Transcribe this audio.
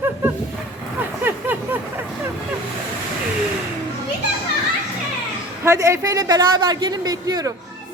Bir defa anne. Hadi Efe ile beraber gelin, bekliyorum.